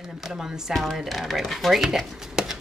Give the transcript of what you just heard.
And then put them on the salad right before I eat it.